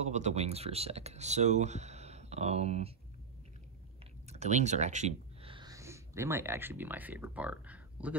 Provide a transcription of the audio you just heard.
Talk about the wings for a sec. So, the wings are actually, they might actually be my favorite part. Look at